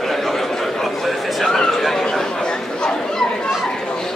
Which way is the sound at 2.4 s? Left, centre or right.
Centre.